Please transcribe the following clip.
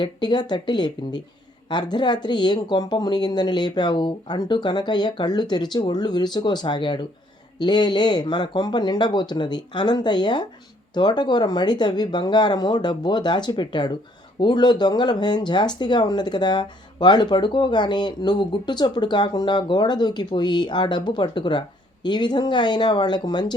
గట్టిగా తట్టి లేపింది. అర్ధరాత్రి ఏం కొంప మునిగిందని లేపావు అంటూ కనకయ్య కళ్ళు తెరిచి ఒళ్ళు విరుచుకోసాగాడు. లే లే, మన కొంప నిండబోతున్నది. అనంతయ్య తోటకూర మడి తవ్వి బంగారమో డబ్బో దాచిపెట్టాడు. ఊళ్ళో దొంగల భయం జాస్తిగా ఉన్నది కదా. వాళ్ళు పడుకోగానే నువ్వు గుట్టు చప్పుడు కాకుండా గోడ దూకిపోయి ఆ డబ్బు పట్టుకురా. ఈ విధంగా అయినా వాళ్లకు మంచి.